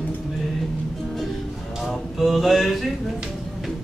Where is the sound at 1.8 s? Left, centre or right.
Centre.